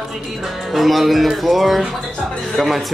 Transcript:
Remodeling the floor. Got my